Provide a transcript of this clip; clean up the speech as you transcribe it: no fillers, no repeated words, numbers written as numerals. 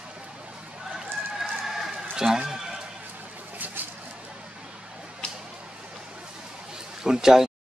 ចៅកូនចៅ។